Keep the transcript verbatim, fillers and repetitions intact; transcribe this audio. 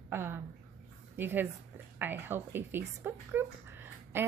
Um, because I help a Facebook group.